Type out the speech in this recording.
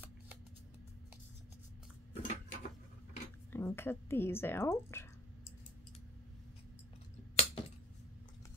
And cut these out.